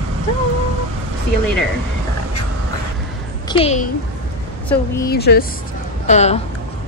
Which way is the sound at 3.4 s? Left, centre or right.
Centre.